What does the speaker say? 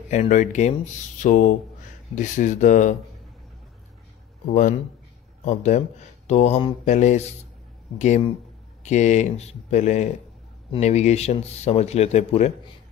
Android games. So this is the one of them. तो हम पहले इस गेम के पहले नेविगेशन समझ लेते हैं पूरे।